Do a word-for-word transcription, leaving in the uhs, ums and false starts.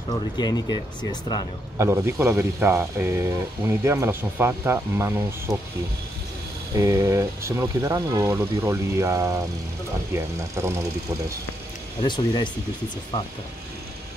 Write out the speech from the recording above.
Però ritieni che sia estraneo? Allora, dico la verità, eh, un'idea me la son fatta, ma non so chi. Eh, se me lo chiederanno lo, lo dirò lì a, al P M, però non lo dico adesso. Adesso diresti giustizia è fatta?